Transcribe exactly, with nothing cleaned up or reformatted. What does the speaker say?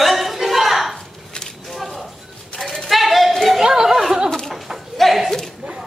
네! 네!